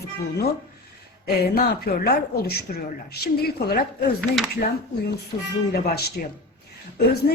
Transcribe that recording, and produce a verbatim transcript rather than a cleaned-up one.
Bozukluğunu e, ne yapıyorlar? Oluşturuyorlar. Şimdi ilk olarak özne yüklem uyumsuzluğuyla başlayalım. Özne